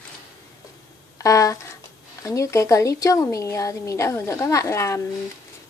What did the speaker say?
Như cái clip trước của mình thì mình đã hướng dẫn các bạn làm.